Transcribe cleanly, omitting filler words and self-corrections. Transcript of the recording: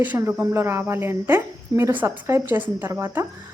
రూపంలో రావాలి అంటే మీరు సబ్స్క్రైబ్ చేసిన తర్వాత.